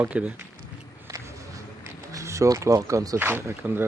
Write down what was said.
ಇದೆ, show clock ಅನಿಸುತ್ತೆ, ಯಾಕಂದರೆ.